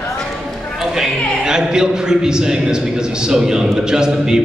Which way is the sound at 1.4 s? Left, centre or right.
Centre.